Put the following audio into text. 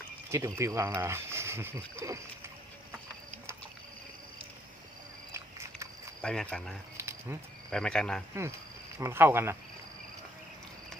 คิดถึงฟิวกลางนา ไปไหมกลางนา ไปไหมกลางนา มันเข้ากันนะ